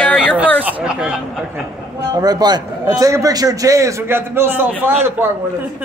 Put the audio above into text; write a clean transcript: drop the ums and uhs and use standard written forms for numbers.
You're first. Okay. All right, bye. Now take a picture of James. We got the Millstone Fire Department with us.